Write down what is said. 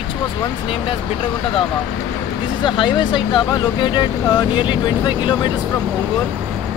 Which was once named as Bitragunta Dhaba. This is a highway side dhaba located nearly 25 kilometers from Ongole.